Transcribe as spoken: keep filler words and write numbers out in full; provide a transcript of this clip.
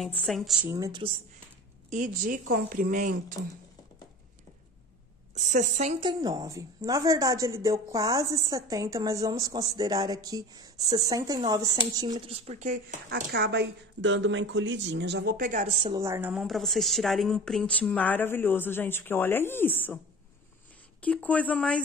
Centímetros e de comprimento sessenta e nove. Na verdade, ele deu quase setenta, mas vamos considerar aqui sessenta e nove centímetros, porque acaba aí dando uma encolhidinha. Já vou pegar o celular na mão pra vocês tirarem um print maravilhoso, gente, porque olha isso. Que coisa mais